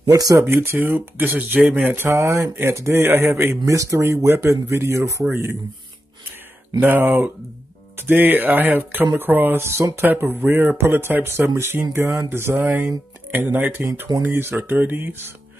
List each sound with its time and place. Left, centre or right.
0.1 s speech: right
0.5 s speech: right
2.0 s speech: right
3.6 s speech: right
6.8 s speech: right